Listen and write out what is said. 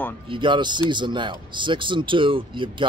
You got a season now. 6-2. You've got.